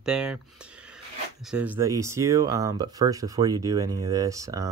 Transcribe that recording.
There. This is the ECU, but first, before you do any of this,